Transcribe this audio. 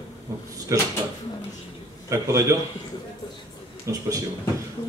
Вот, скажем так. Так подойдет? Ну, спасибо.